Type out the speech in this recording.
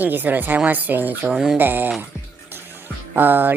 기술을 사용할 수 있니 좋은데.